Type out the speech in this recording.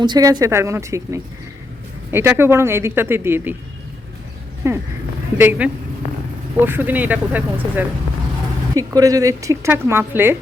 পৌঁছে গেছে তার কোনো ঠিক নেই। এটাকেও বরং এই দিকটাতে দিয়ে দিই। হ্যাঁ, দেখবেন পরশু দিনে এটা কোথায় পৌঁছে যাবে। ঠিক করে যদি ঠিকঠাক মাপলে।